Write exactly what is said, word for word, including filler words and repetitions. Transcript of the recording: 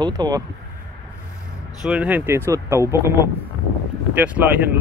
Tho tho a chuan heng tiang chu to bawk emaw Tesla hian.